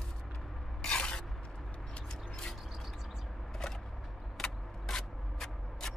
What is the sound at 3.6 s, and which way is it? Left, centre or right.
Vehicle, centre.